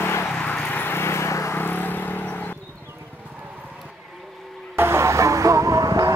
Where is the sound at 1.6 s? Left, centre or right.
Left.